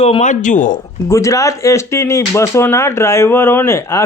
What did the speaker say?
જુઓ. ગુજરાત એસટીની બસોના ડ્રાઈવરોને આ.